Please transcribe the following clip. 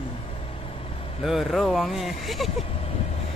Loro wonge.